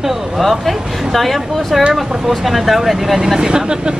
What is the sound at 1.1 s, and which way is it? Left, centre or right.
Speech, centre.